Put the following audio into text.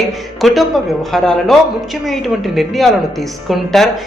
కుటుంబ వ్యవహారాలలో ముఖ్యమైనటువంటి నిర్ణయాలను తీసుకుంటారు.